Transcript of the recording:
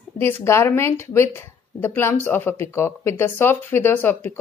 This garment with the plumes of a peacock, with the soft feathers of peacock.